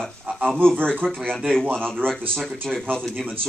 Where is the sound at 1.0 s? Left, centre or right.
Right.